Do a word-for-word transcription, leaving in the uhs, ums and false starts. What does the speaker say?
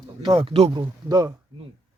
Так, добро, да. Ну,